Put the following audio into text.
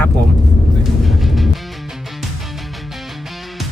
ครับผม